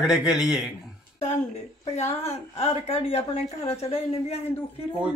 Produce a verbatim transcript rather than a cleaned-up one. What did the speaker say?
झगड़े के लिए। चाहंदे भई अहां हर घड़ी अपने घर च रही भी असें दुखी। कोई।